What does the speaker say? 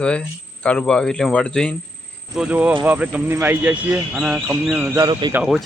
હવે કાળુબા આવે એટલે હું વાટ જોઈને. તો જો હવે આપણે કંપનીમાં આવી ગયા છીએ અને કંપનીનો નજારો કંઈક આવો છે.